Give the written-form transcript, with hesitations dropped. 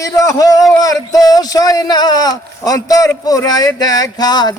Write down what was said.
রহ আর তো সয় না, অন্তর পুরায় দেখা।